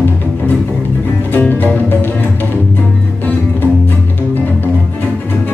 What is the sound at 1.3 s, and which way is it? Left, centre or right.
Music, left.